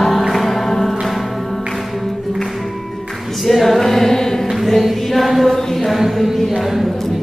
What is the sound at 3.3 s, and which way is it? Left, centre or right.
Choir, centre.